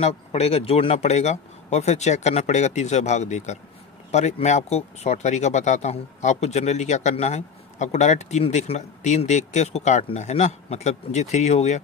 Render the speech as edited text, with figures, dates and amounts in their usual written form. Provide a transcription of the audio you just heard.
पड़ेगा, जोड़ना पड़ेगा और फिर चेक करना पड़ेगा 3 से भाग देकर। पर मैं आपको शॉर्ट तरीका बताता हूँ। आपको जनरली क्या करना है, आपको डायरेक्ट 3 देखना, 3 देख के उसको काटना है ना, मतलब ये 3 हो गया।